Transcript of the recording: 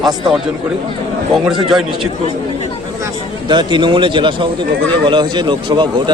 আস্থা অর্জন করে কংগ্রেসের জয় নিশ্চিত করব। দাদা, তৃণমূলের জেলা সভাপতি পক্ষ থেকে বলা হয়েছে লোকসভা ভোট।